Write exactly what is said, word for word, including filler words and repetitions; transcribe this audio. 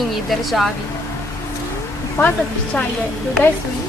Державі. УПА захищає людей своїх.